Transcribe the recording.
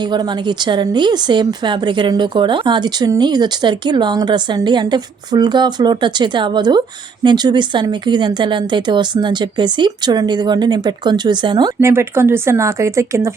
కూడా మనకి ఇచ్చారండి. సేమ్ ఫ్యాబ్రిక్ రెండు కూడా. అది చున్నీ, ఇది వచ్చేసరికి లాంగ్ డ్రెస్ అండి. అంటే ఫుల్ గా ఫ్లోర్ టచ్ అయితే అవ్వదు. నేను చూపిస్తాను మీకు ఇది ఎంత లెంత్ అయితే వస్తుందని చెప్పేసి. చూడండి, ఇదిగోండి నేను పెట్టుకొని చూసాను. నేను పెట్టుకొని చూస్తే నాకైతే కింద.